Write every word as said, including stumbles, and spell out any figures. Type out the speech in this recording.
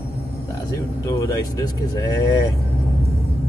Brasil todo aí, se Deus quiser.